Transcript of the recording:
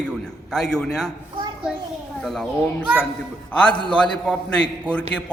घेऊन या. काय घेऊन या? चला, ओम शांती. आज लॉलीपॉप नाही, कोरके.